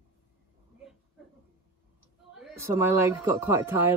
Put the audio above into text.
So my legs got quite tired.